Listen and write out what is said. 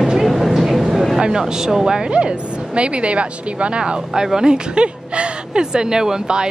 I'm not sure where it is. Maybe they've actually run out, ironically. So no one buys.